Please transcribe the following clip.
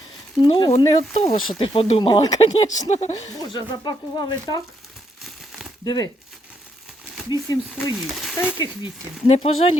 Ну, не від того, що ти подумала, звісно. Боже, запакували так. Диви. Вісім стоїть. Та яких вісім? Не пожалій.